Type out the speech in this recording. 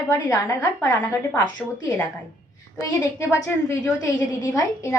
বাড়ি রানাঘাট বা রানাঘাটের পার্শ্ববর্তী এলাকায়। তো এই যে দেখতে পাচ্ছেন ভিডিওতে এই যে দিদিভাই,